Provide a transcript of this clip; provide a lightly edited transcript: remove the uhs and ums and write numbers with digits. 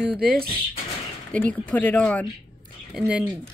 Do this, then you can put it on, and then